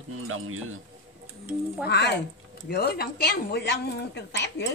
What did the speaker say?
Đông dữ. Quá trời. Giữa trong chén mũi lông trực tiếp dữ.